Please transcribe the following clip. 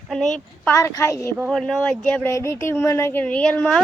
અને એ પાર ખાઈ જાય. પવન અવાજ જે આપણે એડિટિંગમાં નાખીને રિયલમાં આવે.